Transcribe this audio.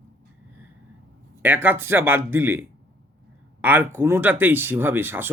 এক আধটা বাদ দিলে আর কোনোটাতেই সেভাবে শাসক।